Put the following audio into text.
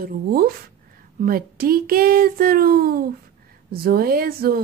ज़रूफ मट्टी के ज़रूफ, ज़ोए।